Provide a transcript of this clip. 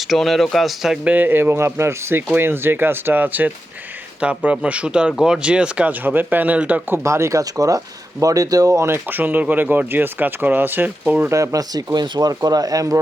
স্টোনেরও কাজ থাকবে এবং আপনার সিকোয়েন্স যে কাজটা আছে, তারপর আপনার সুতার গর্জিয়াস কাজ হবে। প্যানেলটা খুব ভারী কাজ করা, বডিতেও অনেক সুন্দর করে গর্জিয়াস কাজ করা আছে। পুরোটাই আপনার সিকোয়েন্স ওয়ার্ক করা।